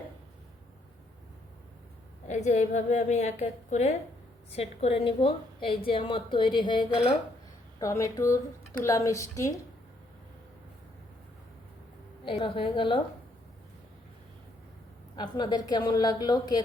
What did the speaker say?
এই যে এইভাবে আমি এক এক করে সেট করে নিব। এই যে আমার তৈরি হয়ে গেল টমেটোর তুলা মিষ্টি, এটা হয়ে গেল। আপনাদের কেমন লাগলো? কে